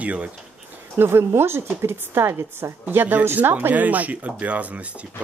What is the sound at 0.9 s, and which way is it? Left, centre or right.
A woman's voice, right.